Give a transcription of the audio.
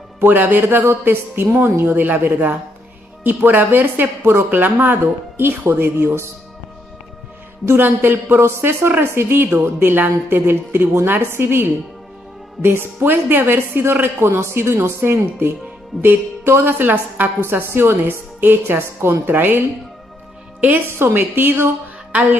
Por haber dado testimonio de la verdad y por haberse proclamado Hijo de Dios. Durante el proceso recibido delante del Tribunal Civil, después de haber sido reconocido inocente de todas las acusaciones hechas contra él, es sometido al